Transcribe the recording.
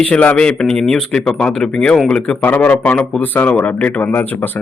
இனிஷியலாகவே இப்போ நீங்கள் நியூஸ் கிளிப்பை பார்த்துருப்பீங்க. உங்களுக்கு பரபரப்பான புதுசான ஒரு அப்டேட் வந்தாச்சு பசங்க.